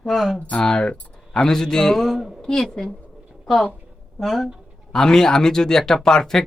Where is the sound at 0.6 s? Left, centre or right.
Centre.